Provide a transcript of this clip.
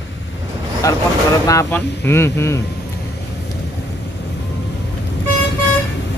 अर्पण करत ना अपन।